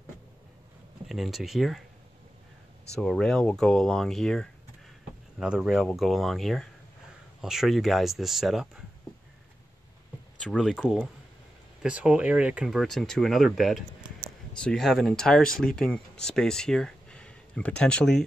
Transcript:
and into here. So a rail will go along here, another rail will go along here. I'll show you guys this setup. It's really cool. This whole area converts into another bed. So you have an entire sleeping space here and potentially